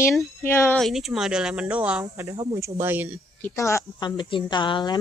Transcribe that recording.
Ya, ini cuma ada lemon doang. Padahal mau cobain. Kita bukan pecinta lemon.